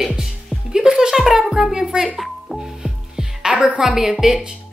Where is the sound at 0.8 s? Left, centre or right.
Right.